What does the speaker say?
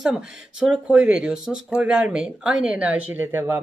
ama sonra koy veriyorsunuz. Koy vermeyin. Aynı enerjiyle devam.